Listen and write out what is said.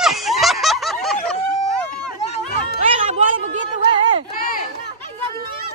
Weh, nggak boleh begitu, weh.